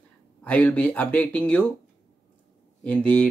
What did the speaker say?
I will be updating you in the